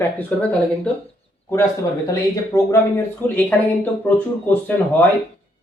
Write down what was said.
Practice করবে, তাহলে কিন্তু করে আসতে পারবে। তাহলে এই যে programme in your school, এখানে কিন্তু প্রচুর কোশ্চেন হয়।